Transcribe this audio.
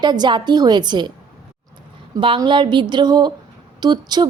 একটা জাতি হয়েছে। বাংলার বিদ্রোহ তুচ্ছ।